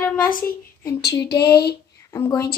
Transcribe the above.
Messi, and today I'm going to